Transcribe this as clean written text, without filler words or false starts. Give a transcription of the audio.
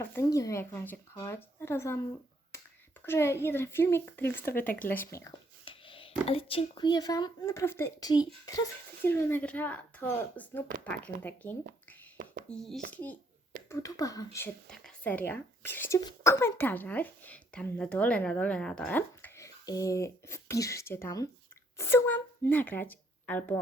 Naprawdę nie wiem, jak wam dziękować. Zaraz wam pokażę jeden filmik, który wstawię tak dla śmiechu. Ale dziękuję wam, naprawdę. Czyli teraz chcecie, żebym nagrała to z Pakiem takim. I jeśli podoba wam się taka seria, piszcie w komentarzach, tam na dole, na dole, na dole. Wpiszcie tam, co mam nagrać, albo